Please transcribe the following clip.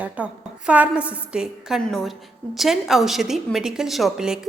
കേട്ടോ. Pharmacist, Kannur Jan Aushadhi medical ഷോപ്പിലേക്ക്.